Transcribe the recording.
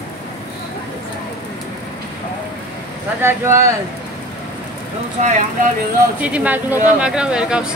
დიდი მადლობა, მაგრამ ვერ.